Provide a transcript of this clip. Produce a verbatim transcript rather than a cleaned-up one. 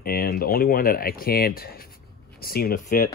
And the only one that I can't seem to fit.